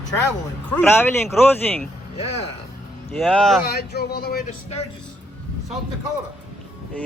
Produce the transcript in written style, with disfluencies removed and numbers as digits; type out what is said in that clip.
Traveling, cruising. Traveling, cruising. Yeah. Yeah. I drove all the way to Sturgis, South Dakota.